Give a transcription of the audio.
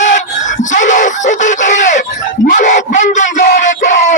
জনস্রোতের কারণে মানববন্ধন যেভাবে করা হয়।